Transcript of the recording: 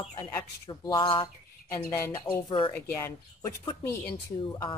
an extra block, and then over again, which put me into